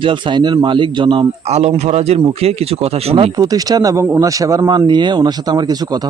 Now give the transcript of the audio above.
সাইনের মালিক জনাব আলম ফরাজির মুখে কিছু কথা শুনি। ওনার প্রতিষ্ঠান এবং ওনার সেবার মান নিয়ে ওনার সাথে আমার কিছু কথা।